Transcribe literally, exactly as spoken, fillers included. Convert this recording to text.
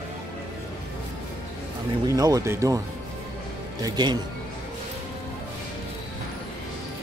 I mean, we know what they're doing. They're gaming.